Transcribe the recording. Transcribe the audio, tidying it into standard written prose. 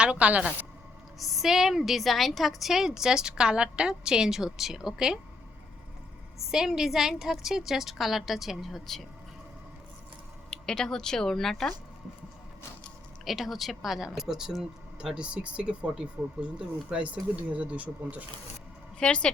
আরও কালার আছে, same design থাকছে, জাস্ট কালারটা চেঞ্জ হচ্ছে। ওকে, সেম ডিজাইন থাকছে, জাস্ট কালারটা চেঞ্জ হচ্ছে। এটা হচ্ছে ওড়নাটা, এটা হচ্ছে পাজামা। পাচ্ছেন 36 থেকে 44 পর্যন্ত এবং প্রাইস থাকবে 2250 টাকা। ফের।